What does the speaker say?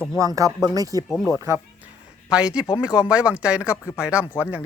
ต้องห่วงครับเบิ่งในคลิปผมโหลดครับ ไผ่ที่ผมมีความไว้วางใจนะครับคือไผ่ด้ามขวานอย่าง